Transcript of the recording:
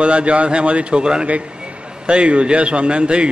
બધા જવા થાય, એમાંથી છોકરાને કંઈક થઈ ગયું, જય સ્વામિનારાયણ થઈ ગયું.